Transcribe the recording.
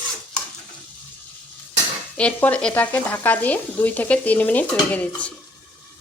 এরপর এটাকে ঢাকা দিয়ে 2 থেকে 3 মিনিট রেখে দিচ্ছি।